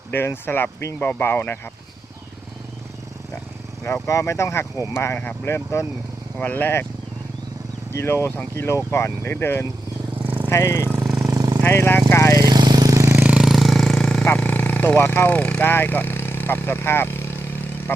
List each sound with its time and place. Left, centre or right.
0.1 s speech: left
3.8 s speech: left
7.9 s speech: left
10.2 s vehicle: right
10.5 s speech: left
11.0 s vehicle: right
11.6 s speech: left
12.1 s vehicle: left
12.4 s vehicle: right
13.2 s vehicle: centre
13.5 s vehicle: centre
14.3 s speech: centre